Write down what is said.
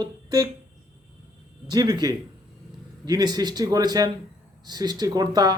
প্রত্যেক জীবকে যিনি সৃষ্টি করেছেন, সৃষ্টিকর্তা।